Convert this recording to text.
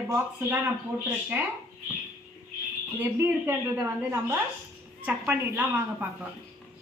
Box தான் நான் போட்டிருக்கேன். இது எப்படி இருக்குன்றதை வந்து நம்ம செக் பண்ணிடலாம், வாங்க பார்க்கலாம்.